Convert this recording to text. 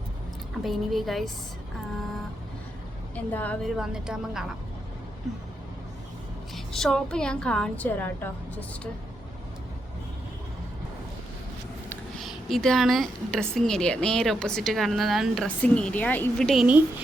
അപ്പോൾ anyway guys, എന്താ അവർ വന്നിട്ടാകുമ്പം കാണാം. ഷോപ്പ് ഞാൻ കാണിച്ചു തരാം കേട്ടോ. ജസ്റ്റ് ഇതാണ് ഡ്രസ്സിങ് ഏരിയ. നേരെ ഓപ്പോസിറ്റ് കാണുന്നതാണ് ഡ്രസ്സിങ് ഏരിയ. ഇവിടെ ഇനി